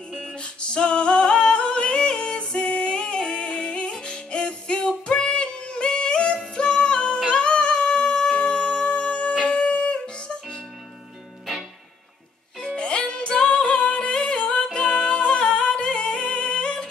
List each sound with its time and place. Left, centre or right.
0.4 s singing: left
7.2 s music: left
12.5 s music: left